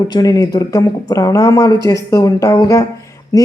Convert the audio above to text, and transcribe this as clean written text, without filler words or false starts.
కూర్చుని నీ దుర్గముకు ప్రణామాలు చేస్తూ ఉంటావుగా.